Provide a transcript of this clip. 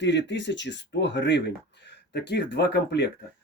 4100 гривень. Таких два комплекта.